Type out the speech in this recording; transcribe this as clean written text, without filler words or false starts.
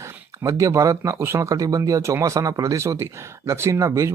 મધ્ય ભારતના ઉષ્ણકટિબંધીય ચોમાસાના પ્રદેશોથી દક્ષિણના ભેજ.